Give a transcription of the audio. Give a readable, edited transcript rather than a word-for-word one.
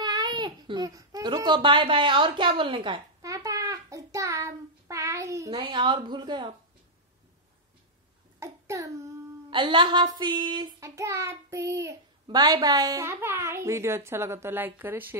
रुको, bye bye. और क्या बोलने का है? नहीं, और भूल गए आप। अल्लाह हाफिज, bye bye. Video अच्छा लगा तो लाइक करें, शेयर।